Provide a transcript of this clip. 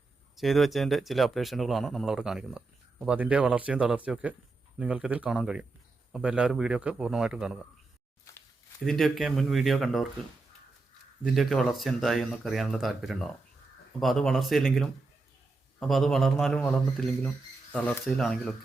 ചെയ്തു വെച്ചതിന്റെ ചില അപ്ഡേഷനുകളാണ് നമ്മളവിടെ കാണിക്കുന്നത്. അപ്പോൾ അതിന്റെ വളർച്ചയും തളർച്ചയൊക്കെ നിങ്ങൾക്കിതിൽ കാണാൻ കഴിയും. അപ്പോൾ എല്ലാവരും വീഡിയോ ഒക്കെ പൂർണ്ണമായിട്ടും കാണുക. ഇതിന്റെയൊക്കെ മുൻ വീഡിയോ കണ്ടവർക്ക് ഇതിന്റെയൊക്കെ വളർച്ച എന്തായി എന്നൊക്കെ അറിയാനുള്ള താല്പര്യം ഉണ്ടാവും. അപ്പോൾ അത് വളർച്ചയില്ലെങ്കിലും, അപ്പോൾ അത് വളർന്നാലും വളർന്നിട്ടില്ലെങ്കിലും തളർച്ചയിലാണെങ്കിലൊക്കെ.